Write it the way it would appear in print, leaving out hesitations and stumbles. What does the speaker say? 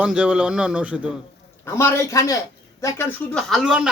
যে বলে অন্য অন্য ওষুধ। আমার এইখানে দেখেন শুধু হালুয়া না।